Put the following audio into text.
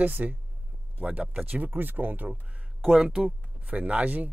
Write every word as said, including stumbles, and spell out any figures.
A C, o Adaptive Cruise Control, quanto frenagem.